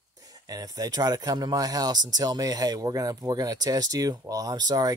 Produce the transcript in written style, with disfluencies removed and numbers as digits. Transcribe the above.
And if they try to come to my house and tell me, hey, we're gonna test you, well, I'm sorry,